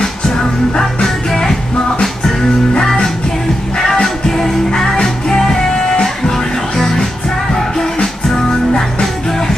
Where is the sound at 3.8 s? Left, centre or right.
Centre.